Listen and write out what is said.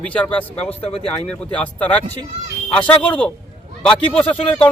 বিচার ব্যবস্থার প্রতি, আইনের প্রতি আস্থা রাখছি। আশা করব বাকি প্রশাসনের।